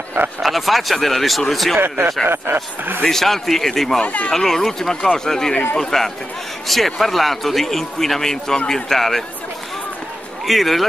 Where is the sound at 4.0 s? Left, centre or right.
Left.